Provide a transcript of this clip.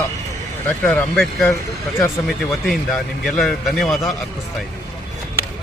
Doctor Ambedkar ಪ್ರಚಾರ ಸಮಿತಿ ವತಿಯಿಂದ ನಿಮಗೆಲ್ಲ ಧನ್ಯವಾದ ಅರ್ಪಿಸ್ತಾ ಇದ್ದೀನಿ.